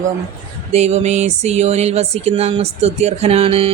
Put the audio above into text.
ദൈവമേ, സീയോനിൽ വസിക്കുന്ന അങ്ങ് സ്തുത്യർഹനാണ്.